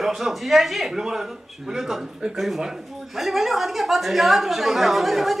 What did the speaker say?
ڈاکٹر صٲب۔ جی، جی۔ ؤلِو مہراج، ؤلِو تَتھ۔ ہے، کٔرِو مہراج۔ ؤلِو، ؤلِو، اَدٕ کیٛاہ، پَتہٕ چھُ یاد روزان۔ ؤلِو، ؤلِو، ؤلِو۔